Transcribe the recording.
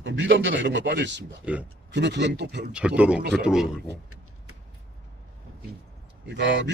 미담대나 이런 거 빠져 있습니다. 예. 그러면 그건 또 별도로 되고. 그러니까.